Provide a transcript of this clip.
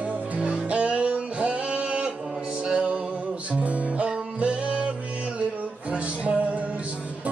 And have ourselves a merry little Christmas.